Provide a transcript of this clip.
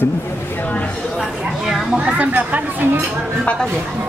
Ya, mau pesan berapa di sini? 4 aja.